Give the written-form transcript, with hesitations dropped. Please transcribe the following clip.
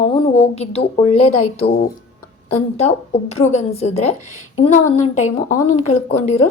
ಅವನು ಹೋಗಿದ್ದು ಒಳ್ಳೇದಾಯಿತು ಅಂತ ಒಬ್ರಿಗೆ ಅನ್ಸಿದ್ರೆ, ಇನ್ನು ಒಂದೊಂದು ಟೈಮು ಅವನನ್ನು ಕಳ್ಕೊಂಡಿರೋ.